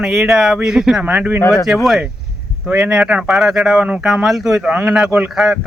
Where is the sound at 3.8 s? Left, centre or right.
Right.